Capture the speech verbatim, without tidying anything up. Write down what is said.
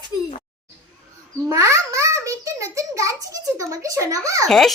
মা মা, আমি একটা নতুন গান শিখেছি, তোমাকে শোনাবো? হ্যাঁ।